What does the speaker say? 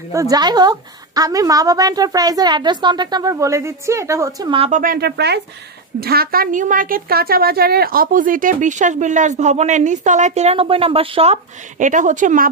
তো যাই হোক, আমি মা বাবা এন্টারপ্রাইজের address contact number বলে দিচ্ছি। এটা হচ্ছে মা বাবা enterprise, Dhaka new market কাঁচা বাজারের অপোজিটে বিশ্বাস বিল্ডার্স ভবনের নিচতলায় 93 নম্বর শপ। এটা হচ্ছে মা।